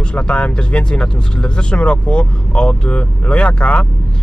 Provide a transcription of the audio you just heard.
Już latałem też więcej na tym skrzydle w zeszłym roku od Lojaka.